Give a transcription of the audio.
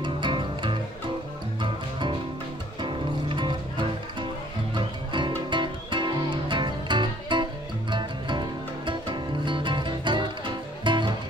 (no speech)